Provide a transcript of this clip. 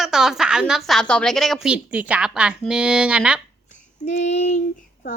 ตอบสามนับสามตอบอะไรก็ได้ก็ผิดสิครับอ่ะหนึ่งอ่ะนับ หนึ่ง